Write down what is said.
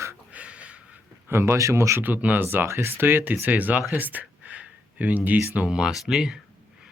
Бачимо, що тут у нас захист стоїть, і цей захист, він дійсно в маслі.